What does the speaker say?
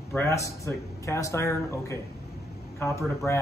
Brass to cast iron, okay. Copper to brass.